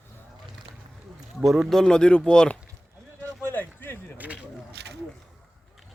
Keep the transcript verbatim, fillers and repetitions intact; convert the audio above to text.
বরুরদল নদীর উপর।